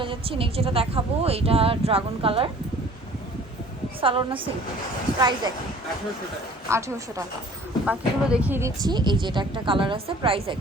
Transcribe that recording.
যাচ্ছি নেক্সট যেটা দেখাবো, এটা ড্রাগন কালার, সালোনা সিল্ক, প্রাইস একই। 1800 টাকা। 1800 টাকা। বাকিগুলো দেখিয়ে দিচ্ছি। এই যেটা একটা কালার আছে, প্রাইস একই।